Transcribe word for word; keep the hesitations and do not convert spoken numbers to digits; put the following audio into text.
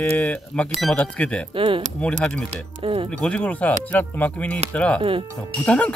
えー、巻きすまたつけて、うん。こもり始めて。うん。で、ごじ頃さ、チラッと幕見に行ったら、うん。なんか豚なんか。